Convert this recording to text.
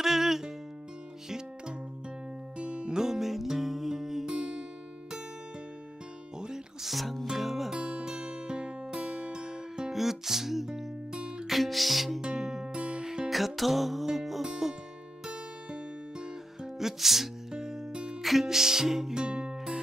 る人の目に俺のサンガは美しいかと、美しい。